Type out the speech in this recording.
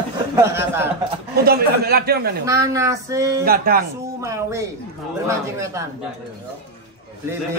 Makassar. Untuk ambek ladang sampean yo. Nanase Gadang. Sumawe. Bermancing wetan. Blimbing.